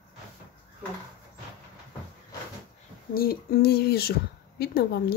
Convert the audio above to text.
Не вижу. Видно вам?